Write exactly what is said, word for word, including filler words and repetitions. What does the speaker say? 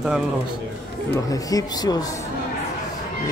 Están los, los egipcios.